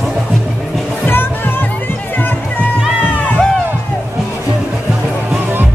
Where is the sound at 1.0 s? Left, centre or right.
Left.